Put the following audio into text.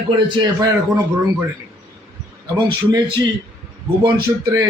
করেছে, এফআইআর কোনো গ্রহণ করেনি। এবং শুনেছি ভুবন সূত্রে।